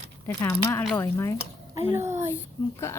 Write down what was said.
แต่ถามว่าอร่อยไหม อร่อย มันก็